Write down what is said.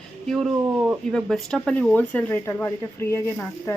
ಇವರು ಇವಾಗ bus ಸ್ಟಾಪಲ್ಲಿ wholesale rate ಅಲ್ವಾ, ಅದಕ್ಕೆ ಫ್ರೀಯಾಗೇನು ಹಾಕ್ತಾ.